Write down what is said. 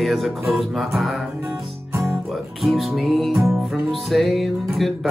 As I close my eyes, what keeps me from saying goodbye?